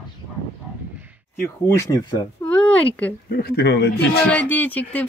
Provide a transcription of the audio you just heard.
Тихушница. Варька. Ух ты, молодец. Ты молодечек, ты.